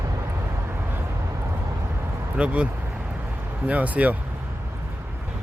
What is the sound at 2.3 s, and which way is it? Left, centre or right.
Speech, centre.